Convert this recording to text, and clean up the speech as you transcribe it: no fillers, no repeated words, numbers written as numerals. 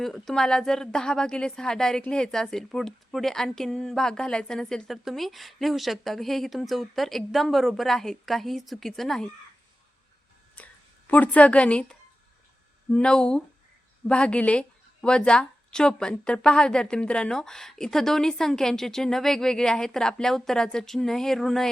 तुम्हाला जर 10 भागिले 6 डायरेक्ट लिहायचं असेल, पुढे आणखीन भाग घालायचा नसेल तर तुम्ही लिहू शकता. हेही तुमचं उत्तर एकदम बरोबर आहे, काहीही चुकीचं नाही. पुढचं गणित 9 भागिले वजा 54. तर पहा विद्यार्थी मित्रांनो, इथं दोन्ही संख्यांचे चिन्ह वेगवेगळे आहेत, तर आपल्या उत्तराचं चिन्ह हे ऋण.